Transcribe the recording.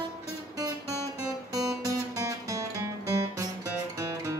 (no speech)